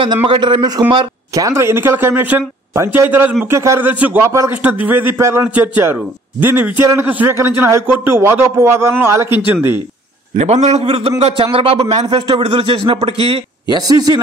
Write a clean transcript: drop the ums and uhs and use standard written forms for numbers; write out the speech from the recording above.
నిమ్మగడ్డ రమేష్ కుమార్, కేంద్ర ఎన్నికల కమిషన్, పంచాయతీరాజ్ ముఖ్య కార్యదర్శి గోపాలకృష్ణ ద్వివేది పేర్లను చేర్చారు. దీన్ని విచారణకు స్వీకరించిన హైకోర్టు వాదోపవాదాలను ఆలకించింది. నిబంధనలకు విరుద్ధంగా చంద్రబాబు మేనిఫెస్టో విడుదల చేసినప్పటికీ ఎస్ఈసీ.